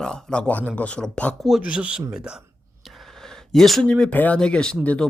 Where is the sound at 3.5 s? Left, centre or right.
Centre.